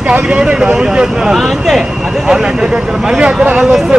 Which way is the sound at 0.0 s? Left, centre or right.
Right.